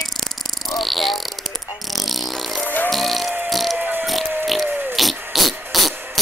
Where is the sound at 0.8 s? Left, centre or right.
Centre.